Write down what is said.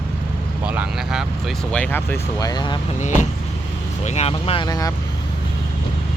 เบาะหลังนะครับ สวยๆครับ สวยๆนะครับคันนี้ สวยงามมากๆนะครับ